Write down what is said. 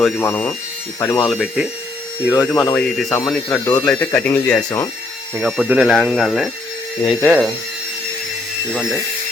రోజు మనము ఈ పని మొదలుపెట్టి ఈరోజు మనం వీటికి సంబంధించిన డోర్లు అయితే కటింగ్లు చేసాం. ఇంకా పొద్దున్నే లేవగానే ఇదైతే ఇదిగోండి.